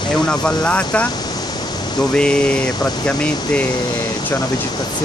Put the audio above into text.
È una vallata dove praticamente c'è una vegetazione.